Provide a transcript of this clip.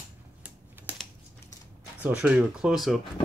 So I'll show you a close-up.